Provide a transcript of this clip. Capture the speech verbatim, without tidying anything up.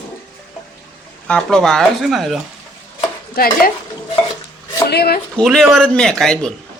આપણો વાયો છે ને આયરો. ગાજર ફુલેવર. ફુલેવર જ મેં કાંઈ બોલ.